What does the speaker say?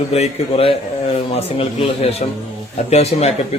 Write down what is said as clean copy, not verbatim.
Break കുറെ മാസങ്ങൾക്കുള്ള ശേഷം അത്യാവശ്യം മേക്കപ്പ്.